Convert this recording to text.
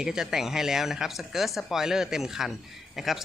ก็จะแต่งให้แล้วนะครับ สเกิร์ตสปอยเลอร์เต็มคันนะครับ